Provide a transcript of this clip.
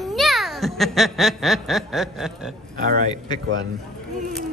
No. All right, pick one.